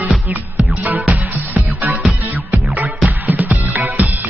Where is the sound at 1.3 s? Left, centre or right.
Right.